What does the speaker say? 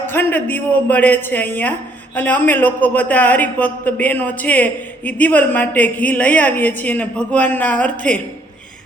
અખંડ દીવો બળે છે અહીંયા. અને અમે લોકો બધા હરિભક્ત બહેનો છે એ દિવલ માટે ઘી લઈ આવીએ છીએ અને ભગવાનના અર્થે.